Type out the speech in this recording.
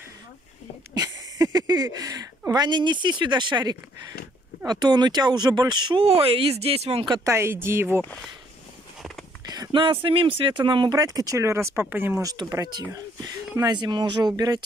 Ваня, неси сюда шарик. А то он у тебя уже большой. И здесь вон кота, иди его. Ну, а самим, Света, нам убрать качелю, раз папа не может убрать ее. На зиму уже убирать.